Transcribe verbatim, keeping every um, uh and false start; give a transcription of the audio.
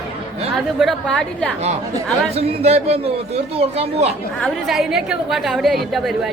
അത് ഇവിടെ പാടില്ല. ആ, പെൻഷൻ ഇതായിപ്പോ തീർത്തു കൊടുക്കാൻ പോവാ. അവര് ചൈനയ്ക്ക് പോട്ടെ, അവിടെ ഇതിന്റെ പരിപാടി.